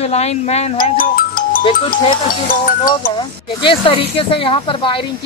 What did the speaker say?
Line man है, जो विद्युत क्षेत्र से जुड़े लोग हैं, कि किस तरीके से यहाँ पर वायरिंग की।